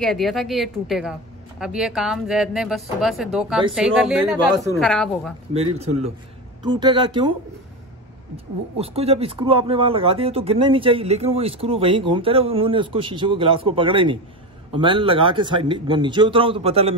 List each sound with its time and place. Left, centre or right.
0.0 s speech: centre
5.5 s speech: centre
8.7 s speech: centre